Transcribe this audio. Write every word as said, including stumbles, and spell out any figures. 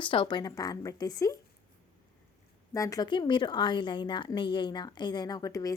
Stove పైన pan పెట్టేసి దాంట్లోకి మీరు ఆయిల్ అయినా నెయ్యి అయినా ఏదైనా ఒకటి వేసి.